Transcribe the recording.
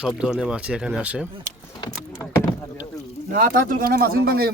সব ধরনের মাছই এখানে আসে। না তা তুলকানা মাছুন।